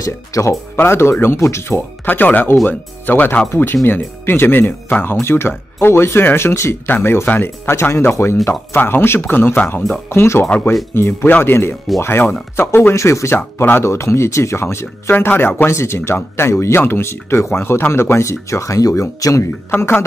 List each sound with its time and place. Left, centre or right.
0.0 s speech: left
0.7 s speech: left
19.7 s speech: left